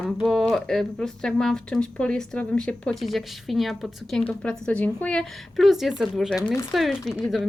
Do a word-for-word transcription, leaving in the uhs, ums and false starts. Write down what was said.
Bo y, po prostu jak mam w czymś poliestrowym się pocić jak świnia pod sukienką w pracy, to dziękuję. Plus jest za duże, więc to już idzie do.